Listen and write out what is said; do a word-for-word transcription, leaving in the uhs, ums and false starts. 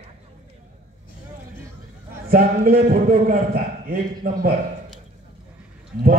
चांगले फोटो काढता, एक नंबर.